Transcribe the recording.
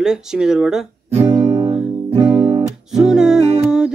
सी मेजरबाट। सुन।